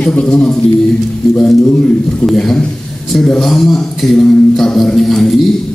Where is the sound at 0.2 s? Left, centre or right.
Left.